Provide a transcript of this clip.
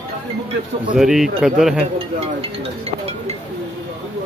ज़री खदर है।